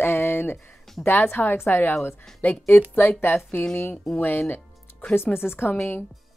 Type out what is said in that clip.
And that's how excited I was. Like, it's like that feeling when Christmas is coming.